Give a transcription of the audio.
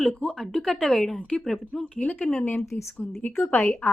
అడ్డుకట్ట వేయడానికి ప్రభుత్వం కీలక నిర్ణయం తీసుకుంది. ఇకపై